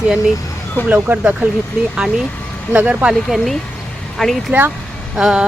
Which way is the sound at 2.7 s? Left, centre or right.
Centre.